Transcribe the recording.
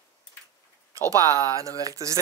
Hoppa, en dan werkt het. Er zit